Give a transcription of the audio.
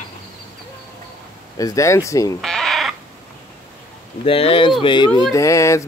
It's dancing. Dance, baby, dance.